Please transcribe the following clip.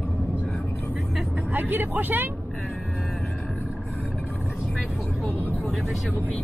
À qui les prochains? Je sais pas, il faut réfléchir au pays.